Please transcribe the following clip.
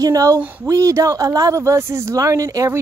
We don't, a lot of us is learning every